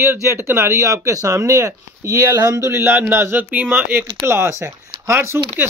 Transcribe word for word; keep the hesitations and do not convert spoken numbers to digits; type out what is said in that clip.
Jet किनारी आपके सामने है। ये अल्हम्दुलिल्लाह नाजुक पीमा एक क्लास है। हर सूट के।